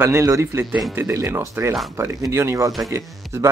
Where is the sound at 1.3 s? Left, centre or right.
Right.